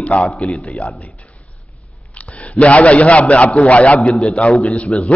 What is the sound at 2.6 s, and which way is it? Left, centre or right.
A man's voice, left.